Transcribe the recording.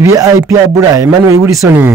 Bya IP Abura Emmanuel Wilson.